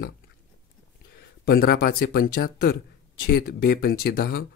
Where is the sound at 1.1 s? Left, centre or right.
Left.